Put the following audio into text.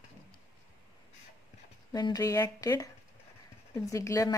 When reacted with Ziegler.